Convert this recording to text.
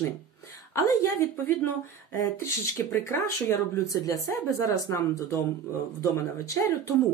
Але я, відповідно, трішечки прикрашу, я роблю це для себе, зараз нам вдома на вечерю, тому.